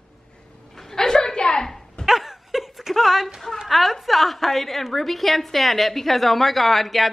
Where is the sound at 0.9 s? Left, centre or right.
Left.